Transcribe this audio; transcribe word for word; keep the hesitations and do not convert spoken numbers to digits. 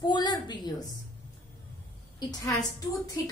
Polar bears. It has two thick.